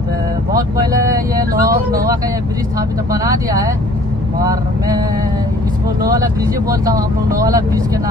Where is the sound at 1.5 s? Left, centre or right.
Right.